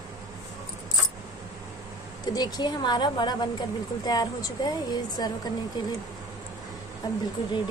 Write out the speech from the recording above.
तो देखिए हमारा बड़ा बनकर बिल्कुल तैयार हो चुका है। ये सर्व करने के लिए अब बिल्कुल रेडी।